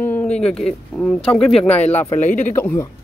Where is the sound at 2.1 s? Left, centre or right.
Left.